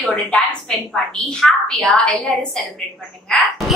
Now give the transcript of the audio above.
Time spend பண்ணி ஹாப்பியா எல்லாரும் செலிப்ரேட் பண்ணுங்க.